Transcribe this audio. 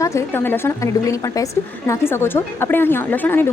સાથે તમે લસણ અને ડુંગળીની પણ પેસ્ટ નાખી શકો છો. આપણે અહીંયા લસણ અને